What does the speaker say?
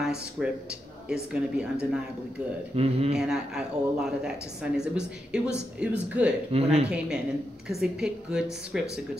Script is going to be undeniably good. And I owe a lot of that to Sundance. It was good when I came in, and because they picked good scripts and good